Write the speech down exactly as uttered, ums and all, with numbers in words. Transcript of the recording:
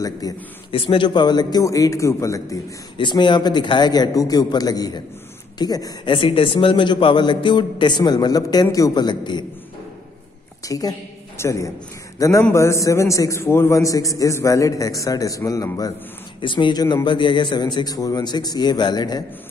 लगती है। इसमें जो पावर लगती है वो एट के ऊपर लगती है। इसमें यहाँ पे दिखाया गया टू के ऊपर लगी है, ठीक है। ऐसी डेसिमल में जो पावर लगती है वो डेसिमल मतलब टेन के ऊपर लगती है, ठीक है। चलिए, the number seven six four one six is valid hexadecimal number. इसमें ये जो नंबर दिया गया seven six four one six ये वैलिड है।